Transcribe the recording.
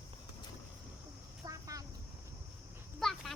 Batan. Batan.